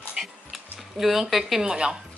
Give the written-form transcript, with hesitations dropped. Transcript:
ดูน้องเกรซกินหมดยัง